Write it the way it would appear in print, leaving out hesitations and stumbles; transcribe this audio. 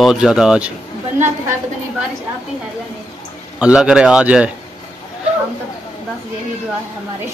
बहुत ज़्यादा आज। बनना तो है, पता नहीं बारिश आती है या नहीं। अल्लाह करे आ जाए। हम तो बस यही दुआ है हमारी।